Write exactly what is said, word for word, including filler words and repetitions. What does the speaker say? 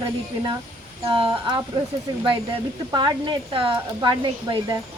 ದೀಪಿನ ಆ ಪ್ರೊಸೆಸ್ಗೆ ಬೈದೆ, ಬಿತ್ತು ಪಾಡ್ನೆ ಪಾಡ್ನೆಕ್ ಬೈದೆ.